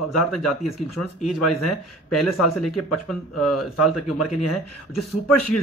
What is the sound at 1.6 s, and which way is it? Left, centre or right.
Speech, left.